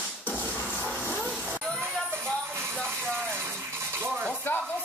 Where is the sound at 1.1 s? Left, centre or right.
Centre.